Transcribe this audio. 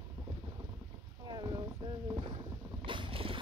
I got no service.